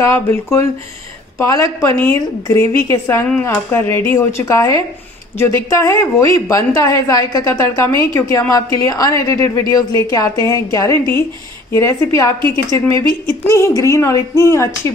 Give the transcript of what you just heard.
का बिल्कुल पालक पनीर ग्रेवी के संग आपका रेडी हो चुका है। जो दिखता है वही बनता है जायका का तड़का में, क्योंकि हम आपके लिए अनएडिटेड वीडियोस लेके आते हैं। गारंटी ये रेसिपी आपकी किचन में भी इतनी ही ग्रीन और इतनी ही अच्छी।